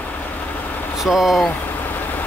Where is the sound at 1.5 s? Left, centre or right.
Left.